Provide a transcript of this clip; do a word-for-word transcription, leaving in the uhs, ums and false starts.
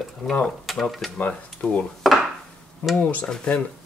Now, now this my tool moves, and then.